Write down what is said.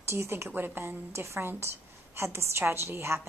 Do you think it would have been different had this tragedy happened?